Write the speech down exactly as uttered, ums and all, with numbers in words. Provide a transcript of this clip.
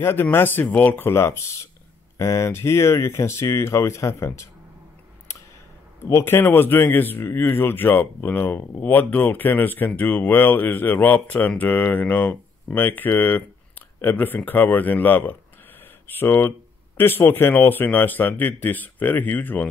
We had a massive wall collapse, and here you can see how it happened. Volcano was doing his usual job. You know, what the volcanoes can do well is erupt and, uh, you know, make uh, everything covered in lava. So this volcano also in Iceland did this, very huge one.